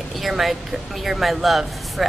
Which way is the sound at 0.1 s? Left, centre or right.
Centre.